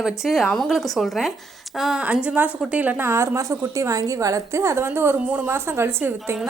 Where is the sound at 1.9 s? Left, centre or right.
Right.